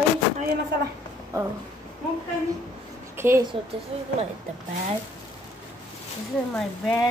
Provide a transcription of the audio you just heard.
Ahí en la sala. Oh. Okay, so this is the bag. This is my bag.